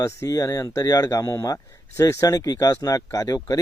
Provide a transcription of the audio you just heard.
અને અંતરિયાળ ગામોમાં શૈક્ષણિક વિકાસના કાર્યો કરી.